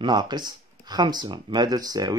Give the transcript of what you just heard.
ناقص 50 ماذا تساوي؟